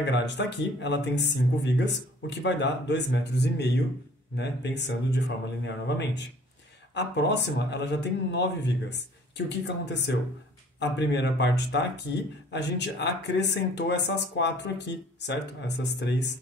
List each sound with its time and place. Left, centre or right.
0.0 s speech: left